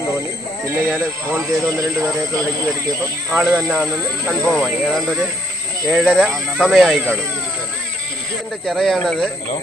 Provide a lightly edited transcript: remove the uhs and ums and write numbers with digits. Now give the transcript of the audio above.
തോന്നി. പിന്നെ ഞാൻ ഫോൺ ചെയ്ത് ഒന്ന് രണ്ട് പേരെയൊക്കെ വിളിച്ചു വരുത്തിയപ്പം ആള് തന്നെ ആണെന്ന് കൺഫേമായി. ഏതാണ്ടൊരു 7:30 സമയമായി കാണും. ഇതിന്റെ ചിറയാണത്.